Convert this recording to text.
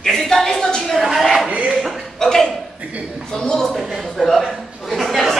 ¡Que si están listos, chingada madre! Sí. Ok. Son mudos pendejos, pero a ver. Ok, señales.